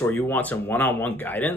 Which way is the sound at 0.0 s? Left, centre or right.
Centre.